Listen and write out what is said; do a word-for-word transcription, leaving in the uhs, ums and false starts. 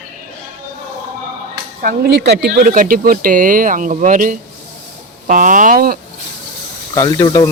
சங்கிலி கட்டி போட்டு கட்டி போட்டு அங்க பாரு, பாவம். கழட்டி விட்டா.